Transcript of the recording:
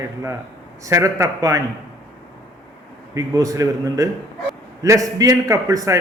ആയിട്ടുള്ള ശരത് അപ്പാനി ബിഗ് ബോസിൽ വരുന്നുണ്ട്. ലെസ്ബിയൻ കപ്പിൾസായി.